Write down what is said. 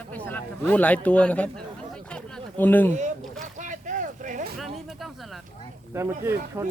โอ้หลายตัวนะครับ โอ้หนึ่ง แต่เมื่อกี้ชน